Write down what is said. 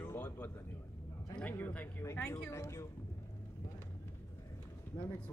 बहुत बहुत धन्यवाद। Thank you, thank you. Thank you. Ma'am, एक।